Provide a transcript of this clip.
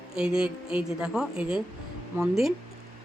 এই যে দেখো, এই যে মন্দির।